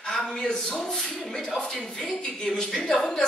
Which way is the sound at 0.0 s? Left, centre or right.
Centre.